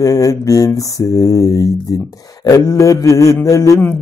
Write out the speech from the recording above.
Bilseydin, ellerin elimde.